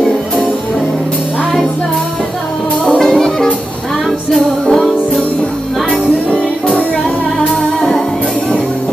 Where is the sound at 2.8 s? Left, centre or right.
Centre.